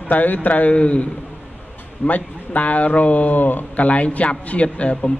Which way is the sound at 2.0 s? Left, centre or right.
Left.